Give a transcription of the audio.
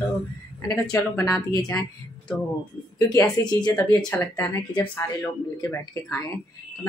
तो मैंने कहा चलो बना दिए जाएं, तो क्योंकि ऐसी चीज़ें तभी अच्छा लगता है ना कि जब सारे लोग मिलके बैठ के खाएँ। तो।